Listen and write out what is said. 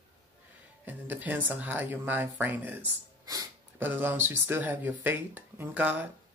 And it depends on how your mind frame is. But as long as you still have your faith in God,